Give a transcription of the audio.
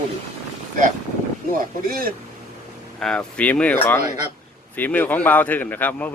แซ่บนัวพอดี ฝีมือของ ครับ ฝีมือของบ่าวทื่นนะครับมา